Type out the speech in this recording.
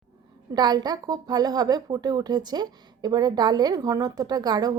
ডালটা খুব ভালোভাবে ফুটে উঠেছে। এবারে ডালের ঘনত্বটা গাঢ়।